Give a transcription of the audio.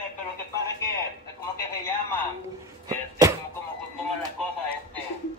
Pero lo que pasa es que, ¿cómo que se llama? ¿Cómo es la cosa?